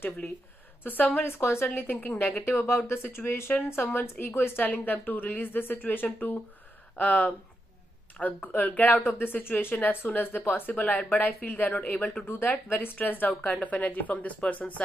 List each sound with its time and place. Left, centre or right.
0.8 s speech: left
1.2 s a woman's voice: left
12.3 s a woman's voice: left